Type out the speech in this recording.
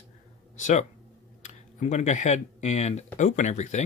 So I'm going to go ahead and open everything.